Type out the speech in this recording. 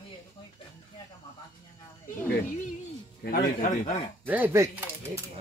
Okay. Can eat already. Wait, wait.